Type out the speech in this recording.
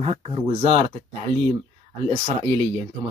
هكر وزارة التعليم الإسرائيلية. أنتم.